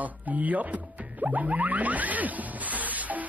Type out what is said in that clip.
Yup.